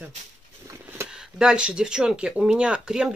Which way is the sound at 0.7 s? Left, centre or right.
Right.